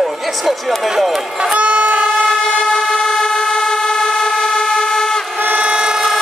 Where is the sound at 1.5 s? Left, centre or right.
Right.